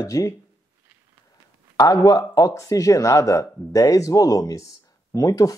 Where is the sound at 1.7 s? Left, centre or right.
Left.